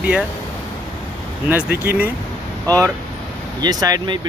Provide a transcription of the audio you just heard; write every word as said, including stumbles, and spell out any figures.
भी है नज़दीकी में, और ये साइड में।